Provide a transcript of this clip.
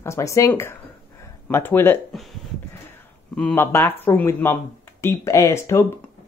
That's my sink, my toilet, my bathroom with my deep ass tub.